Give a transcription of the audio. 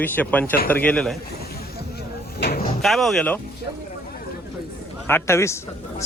2075 गेलेला आहे. काय भाव गेलो? 28.